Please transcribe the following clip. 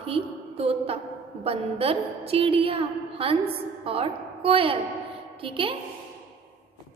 हाथी, तोता, बंदर, चिड़िया, हंस और कोयल। ठीक है।